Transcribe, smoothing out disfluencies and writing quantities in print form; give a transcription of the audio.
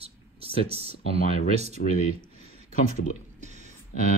sits on my wrist really comfortably.